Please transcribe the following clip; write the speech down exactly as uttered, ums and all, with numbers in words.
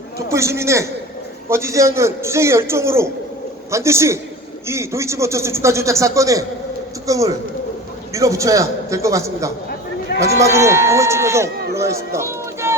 촛불 시민의 꺼지지 않는 투쟁의 열정으로 반드시 이 도이치모터스 주가 조작 사건의 특검을 밀어붙여야 될 것 같습니다. 마지막으로 구호 외치면서 물러가겠습니다.